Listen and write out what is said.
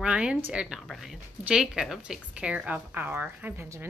Jacob takes care of our, hi Benjamin.